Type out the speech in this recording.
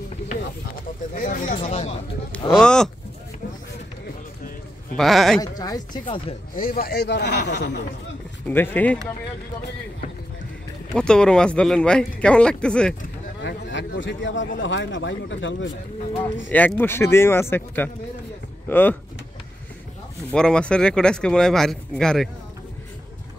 ও ভাই ঠিক আছে, এইবার আমার পছন্দ। দেখি কত বড় মাছ ধরলেন ভাই, কেমন লাগতেছে? এক বসে দিয়ে আবার বলে হয় না ভাই, ওটা ফেলবে না। এক বসে দিয়ে মাছ একটা। ও বড় মাছের রেকর্ড আজকে মনে হয় ভাই ঘাড়ে।